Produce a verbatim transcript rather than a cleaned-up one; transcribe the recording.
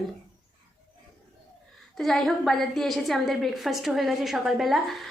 তো যাই হোক, বাজার দিয়ে এসেছি, আমাদের ব্রেকফাস্টও হয়ে গেছে সকালবেলা।